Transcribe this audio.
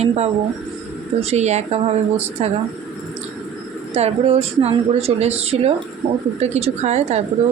পাবো, তো সেই একাভাবে বসে থাকা। তারপরে ও স্নান করে চলে এসেছিলো, ও টুকটাক কিছু খায়, তারপরে ও।